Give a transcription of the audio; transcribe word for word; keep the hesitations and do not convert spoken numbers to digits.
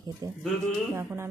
খেতে। তো এখন আমি।